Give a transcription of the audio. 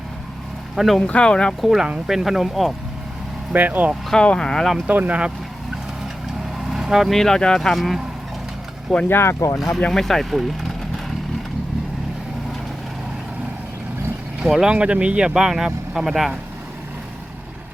พนมเข้านะครับ คู่หลังเป็นพนมออก แบะออกเข้าหาลำต้นนะครับ รอบนี้เราจะทำ พรวนหญ้าก่อนนะครับ ยังไม่ใส่ปุ๋ย หัวร่องก็จะมีเหยียบบ้างนะครับ ธรรมดา